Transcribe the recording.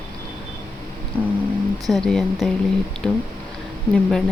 ಸರಿ ಅಂತ ಹೇಳಿ ಇಟ್ಟು ನಿಂಬೆಹಣ್ಣು.